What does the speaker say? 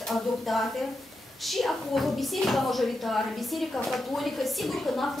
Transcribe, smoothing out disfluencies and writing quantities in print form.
Adoptate și acolo biserica majoritară, biserica catolică, sigur că n-a